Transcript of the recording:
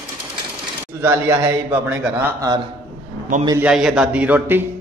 जा लिया है इब अपने घर और मम्मी ले आई है दादी की रोटी।